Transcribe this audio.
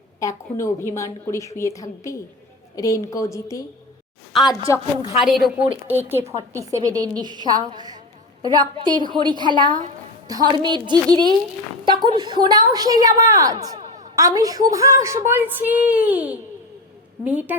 এখনো অভিমান করে শুয়ে থাকবে রেনকোজিতে? আজ যখন ঘাড়ের ওপর AK-47-এর নিঃশ্বাস, রক্তের হরিখেলা, ধর্মের জিগিরে, তখন শোনাও সেই আওয়াজ, আমি সুভাষ বলছি। মেয়েটা।